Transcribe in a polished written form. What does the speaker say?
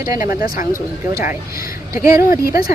တပ်နဲ့မသက်ဆိုင်ဘူးဆိုပြီးပြောကြတယ်တကယ်တော့ဒီပိုက်ဆံ